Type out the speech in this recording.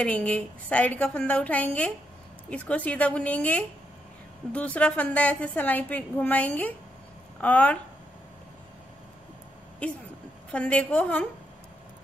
करेंगे। साइड का फंदा उठाएंगे, इसको सीधा बुनेंगे, दूसरा फंदा ऐसे सलाई पे घुमाएंगे और इस फंदे को हम।